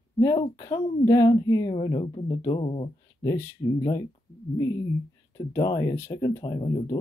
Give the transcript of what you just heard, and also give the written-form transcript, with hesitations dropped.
Now come down here and open the door, lest you like me to die a second time on your